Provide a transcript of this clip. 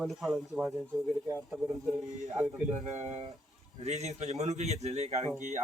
फळांचे, भाज्यांचे वगैरे काय आतापर्यंत आता तर रेझिन्स म्हणजे मनुके घेतलेले, कारण की.